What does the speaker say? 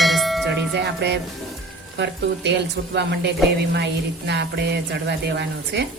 સરસ ચડી જાય. આપણે ફરતું તેલ છૂટવા માંડે ગ્રેવીમાં, એ રીતના આપણે ચડવા દેવાનું છે.